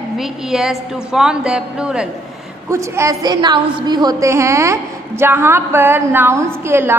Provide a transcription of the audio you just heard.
VES to form the plural. कुछ ऐसे nouns भी होते हैं जहां पर नाउन्स के।